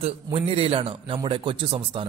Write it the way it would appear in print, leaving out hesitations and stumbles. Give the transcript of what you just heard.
മുൻനിരയിലാണ് നമ്മുടെ കൊച്ചു സംസ്ഥാനം.